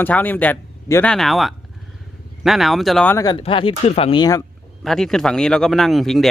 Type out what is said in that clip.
เช้านี่มันแดดเดี๋ยวหน้าหนาวอ่ะ หน้าหนาวมันจะร้อนแล้วก็พระอาทิตย์ขึ้นฝั่งนี้ครับพระอาทิตย์ขึ้นฝั่งนี้เราก็มานั่งพิงแดด